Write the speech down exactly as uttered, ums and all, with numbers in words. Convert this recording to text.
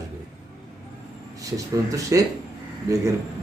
শেষ পর্যন্ত সে মেঘের।